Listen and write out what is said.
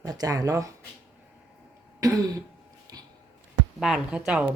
เนาะจ้าเนาะ บ้านเขาเจ้า